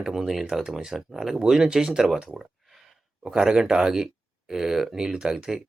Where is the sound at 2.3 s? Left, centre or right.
Centre.